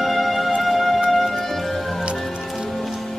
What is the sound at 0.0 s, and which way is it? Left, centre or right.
Music, centre.